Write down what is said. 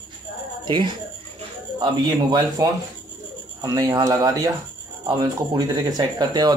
ठीक है। अब ये मोबाइल फ़ोन हमने यहाँ लगा दिया। अब इसको पूरी तरीके से सेट करते हैं और।